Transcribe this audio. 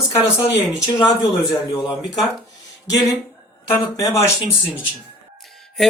Karasal yayın için radyolu özelliği olan bir kart. Gelin tanıtmaya başlayayım sizin için.